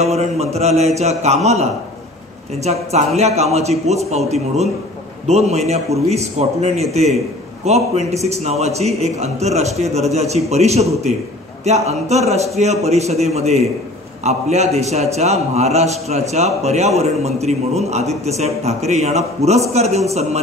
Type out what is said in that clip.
पर्यावरण मंत्रालयाच्या कामाला, त्यांच्या चांगल्या कामाची पोचपावती म्हणून 2 महिन्यापूर्वी स्कॉटलंड येथे COP26 नावाची एक आंतरराष्ट्रीय दर्जाची परिषद होते. त्या आंतरराष्ट्रीय परिषदेमध्ये आपल्या देशाच्या महाराष्ट्राच्या पर्यावरण मंत्री म्हणून आदित्यसाहेब ठाकरे यांना पुरस्कार देऊन सन्मान.